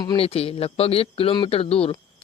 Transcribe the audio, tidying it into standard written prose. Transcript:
કંપનીથી લગભગ 1 કિલોમીટર દૂર.